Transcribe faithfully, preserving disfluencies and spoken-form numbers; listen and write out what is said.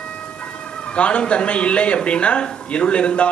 காணும் தன்மை இல்லை அப்படின்னா இருள் இருந்தால்.